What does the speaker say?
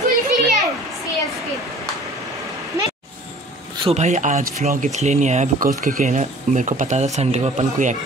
सो भाई आज व्लॉग इसलिए नहीं आया because क्योंकि है ना मेरे को पता था संडे को अपन कोई।